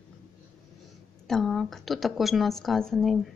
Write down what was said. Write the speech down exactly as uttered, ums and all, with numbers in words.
Так, тут також у нас сказаний.